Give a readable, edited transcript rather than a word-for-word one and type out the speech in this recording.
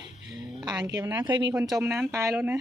อ่างเก็บน้ำเคยมีคนจมน้ำตายแล้วนะ